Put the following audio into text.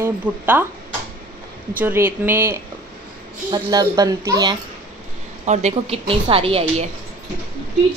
भुट्टा जो रेत में मतलब बनती हैं, और देखो कितनी सारी आई है।